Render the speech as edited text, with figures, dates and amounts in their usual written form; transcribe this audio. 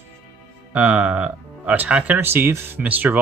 Attack and receive, Mr.